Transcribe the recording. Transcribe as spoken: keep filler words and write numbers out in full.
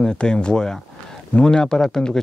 Ne tăiem voia. Nu neapărat pentru că